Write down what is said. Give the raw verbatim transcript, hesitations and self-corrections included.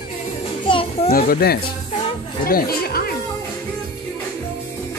No, go dance. Go dance. Do your arm.